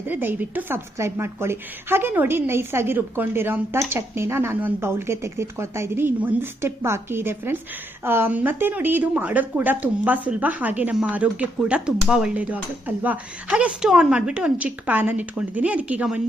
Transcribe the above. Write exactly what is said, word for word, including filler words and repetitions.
ಇದ್ದರೆ ದಯವಿಟ್ಟು ಸಬ್ಸ್ಕ್ರೈಬ್ ಮಾಡ್ಕೊಳ್ಳಿ. ಹಾಗೆ ನೋಡಿ, ನೈಸಾಗಿ ರುಬ್ಕೊಂಡಿರೋಂಥ ಚಟ್ನಿನ ನಾನು ಒಂದು ಬೌಲ್ಗೆ ತೆಗೆದಿಟ್ಕೊಳ್ತಾ ಇದ್ದೀನಿ. ಇನ್ನು ಒಂದು ಸ್ಟೆಪ್ ಬಾಕಿ ಇದೆ ಫ್ರೆಂಡ್ಸ್. ಮತ್ತೆ ನೋಡಿ, ಇದು ಮಾಡೋದು ಕೂಡ ತುಂಬ ಸುಲಭ, ಹಾಗೆ ನಮ್ಮ ಆರೋಗ್ಯ ಕೂಡ ತುಂಬ ಒಳ್ಳೆಯದು ಆಗ ಅಲ್ವಾ? ಹಾಗೆ ಸ್ಟವ್ ಆನ್ ಮಾಡಿಬಿಟ್ಟು ಒಂದು ಚಿಕ್ಕ ಪ್ಯಾನನ್ನು ಇಟ್ಕೊಂಡಿದ್ದೀನಿ. ಅದಕ್ಕೀಗ ಒಂದು.